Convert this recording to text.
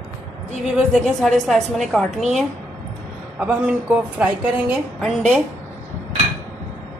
जी viewers देखें, सारे slice मैंने काट लिए हैं। अब हम इनको फ्राई करेंगे। अंडे।